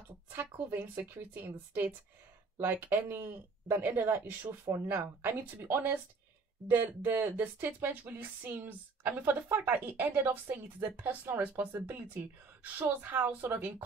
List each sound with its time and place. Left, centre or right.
0.6 s speech: right